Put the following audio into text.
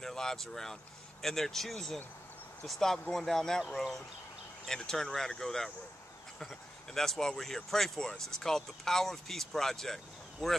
Their lives around, and they're choosing to stop going down that road and to turn around and go that road. And that's why we're here. Pray for us. It's called the Power of Peace Project. We're